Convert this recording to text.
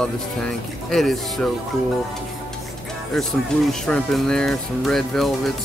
Love this tank. It is so cool. There's some blue shrimp in there, some red velvets.